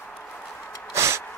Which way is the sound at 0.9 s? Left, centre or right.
Right.